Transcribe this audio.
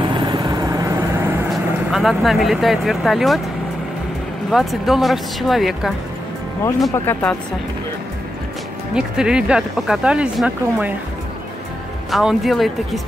А над нами летает вертолет. $20 с человека. Можно покататься. Некоторые ребята покатались, знакомые. А он делает такие